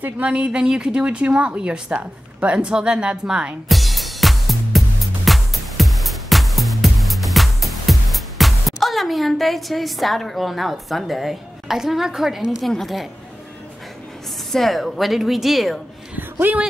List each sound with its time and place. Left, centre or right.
0.2 s a woman's voice: right
3.6 s music: centre
14.5 s a woman's voice: centre